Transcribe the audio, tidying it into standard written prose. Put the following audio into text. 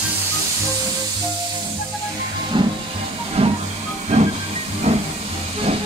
(no speech)